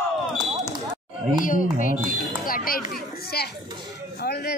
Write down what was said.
ஐயோ, 5-6. கட்டாயிட்டு. சே, அவ்வளோதான்.